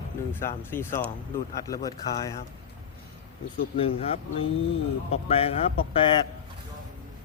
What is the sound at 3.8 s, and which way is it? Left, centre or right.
A man's voice, centre.